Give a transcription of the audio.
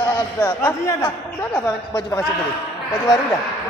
Ada. Bajunya ada? Udah ada baju Bang Acip tadi. Baju baru udah?